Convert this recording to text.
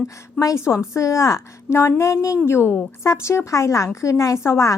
ไม่สวมเสื้อ นอนแน่นิ่งอยู่ ทราบชื่อภายหลังคือนายสว่าง